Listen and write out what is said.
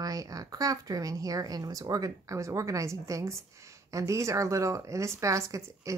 My craft room in here, and I was organizing things, and these are little, and this basket